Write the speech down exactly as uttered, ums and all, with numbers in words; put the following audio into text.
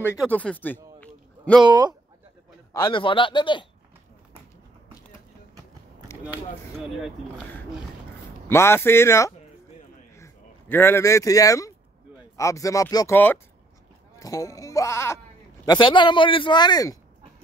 Make it to fifty. No. I never that day. Marcina. Girl in A T M. Abs them a pluck out. That's another money this morning.